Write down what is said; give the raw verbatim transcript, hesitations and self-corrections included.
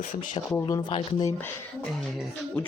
Bir şaka olduğunu farkındayım. Ee,